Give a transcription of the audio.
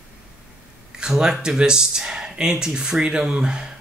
Collectivist, anti-freedom.